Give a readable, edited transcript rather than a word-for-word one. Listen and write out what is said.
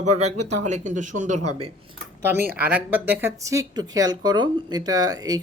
রাখবে, তাহলে কিন্তু সুন্দর হবে। তো আমি আর একবার দেখাচ্ছি, একটু খেয়াল করো। এটা এই।